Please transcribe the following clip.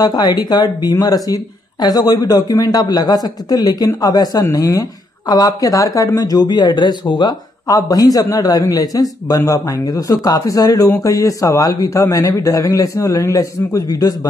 का ID card, बीमा रसीद, ऐसा कोई भी डॉक्यूमेंट आप लगा सकते थे, लेकिन अब ऐसा नहीं है। अब आपके आधार कार्ड में जो भी एड्रेस होगा आप वहीं से अपना ड्राइविंग लाइसेंस बनवा पाएंगे। दोस्तों काफी सारे लोगों का ये सवाल भी था, मैंने भी ड्राइविंग लाइसेंस और लर्निंग लाइसेंस में कुछ वीडियोस।